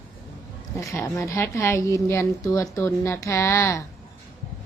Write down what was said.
นะคะ มาทักทายยืนยันตัวตนนะคะ